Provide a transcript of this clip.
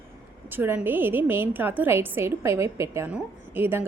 చూడండి, ఇది main cloth right side పై వైపు పెట్టాను. ఈ విధంగా.